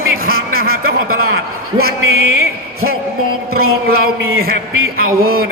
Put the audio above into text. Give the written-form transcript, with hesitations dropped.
อีกครั้งนะฮะเจ้าของตลาด วันนี้ 6 โมงตรงเรามี Happy Hour.